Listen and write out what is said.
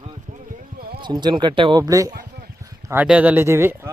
Chunchanakatte ಹೋಬ್ಳಿ ಆಡ್ಯದಲ್ಲಿದ್ದೀವಿ.